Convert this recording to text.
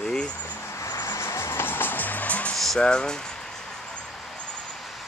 7.